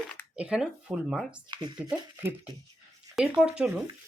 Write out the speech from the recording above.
এখানে full marks 50-তে 50। এরপর চলুন।